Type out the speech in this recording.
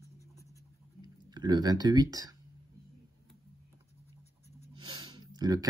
Le 28, le